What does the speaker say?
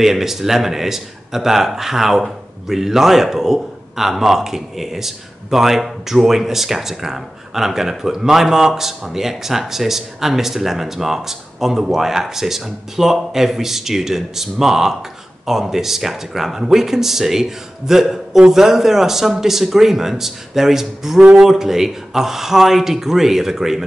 And Mr. Lemon is about how reliable our marking is by drawing a scattergram. And I'm going to put my marks on the x-axis and Mr. Lemon's marks on the y-axis and plot every student's mark on this scattergram. And we can see that although there are some disagreements, there is broadly a high degree of agreement.